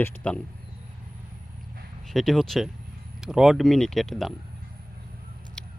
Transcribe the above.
Best ধান, সেটি হচ্ছে রড মিনিকেট ধান।